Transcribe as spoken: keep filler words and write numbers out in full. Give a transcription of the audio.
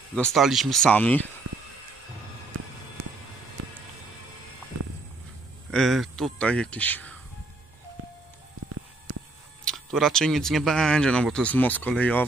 Zostaliśmy sami. Yy, tutaj jakieś... Tu raczej nic nie będzie, no bo to jest most kolejowy.